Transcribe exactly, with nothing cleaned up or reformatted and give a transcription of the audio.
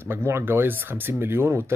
مجموع الجوائز خمسين مليون.